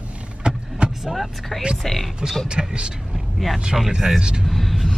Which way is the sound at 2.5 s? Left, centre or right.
Right.